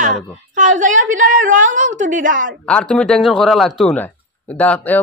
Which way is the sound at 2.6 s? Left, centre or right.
Centre.